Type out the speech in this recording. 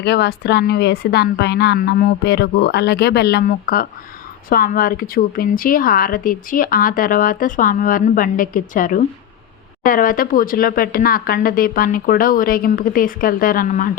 అలాగే వస్త్రాన్ని వేసి దానిపైన అన్నము, పెరుగు, అలాగే బెల్లం ముక్క స్వామివారికి చూపించి హారతి ఇచ్చి ఆ తర్వాత స్వామివారిని బండెక్కించారు. తర్వాత పూజలో పెట్టిన అఖండ దీపాన్ని కూడా ఊరేగింపుకి తీసుకెళ్తారనమాట.